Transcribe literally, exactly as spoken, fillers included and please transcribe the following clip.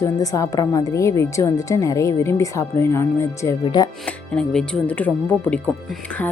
வந்து சாப்பிட்ற மாதிரியே வெஜ்ஜு வந்துட்டு நிறைய விரும்பி சாப்பிடுவேன். நான்வெஜ்ஜை விட எனக்கு வெஜ்ஜு வந்துட்டு ரொம்ப பிடிக்கும்.